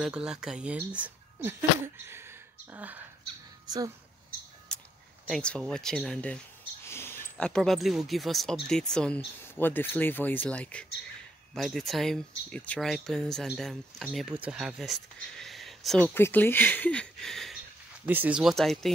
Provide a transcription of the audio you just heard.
Regular cayennes. So thanks for watching, and I probably will give us updates on what the flavor is like by the time it ripens and I'm able to harvest. So quickly, this is what I think.